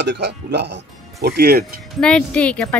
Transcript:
देखा पूरा 48। नहीं ठीक है।